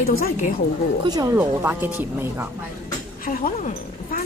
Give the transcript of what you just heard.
味道真係幾好嘅喎。佢仲有蘿蔔嘅甜味㗎。係可能番。